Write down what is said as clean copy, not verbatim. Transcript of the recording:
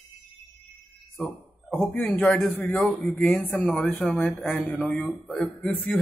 So I hope you enjoyed this video, you gained some knowledge from it, and you know, if you